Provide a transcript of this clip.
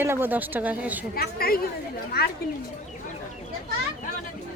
নেবো 10 টাকা, এসো।